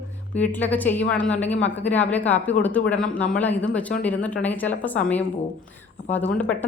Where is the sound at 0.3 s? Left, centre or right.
Centre.